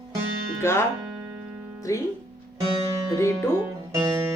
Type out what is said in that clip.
Ga 3, Re 2.